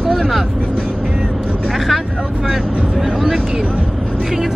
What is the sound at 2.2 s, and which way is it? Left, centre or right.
Speech, right.